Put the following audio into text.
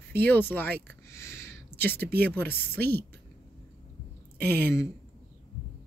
Feels like just to be able to sleep. And